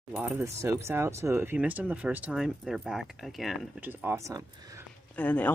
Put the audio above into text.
A lot of the soaps out, so if you missed them the first time, they're back again, which is awesome. And they